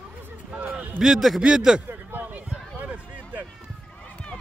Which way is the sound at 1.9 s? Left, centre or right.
Right.